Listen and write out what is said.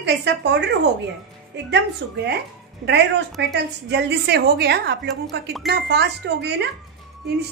कैसा पाउडर हो गया है, एकदम सूख गया है। Dry rose petals जल्दी से हो गया। आप लोगों का कितना फास्ट हो गया ना।